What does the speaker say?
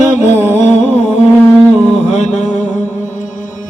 Mohan.